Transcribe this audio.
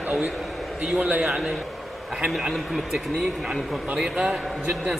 أو يجون له. يعني الحين بنعلمكم التكنيك، نعلمكم الطريقة جدا.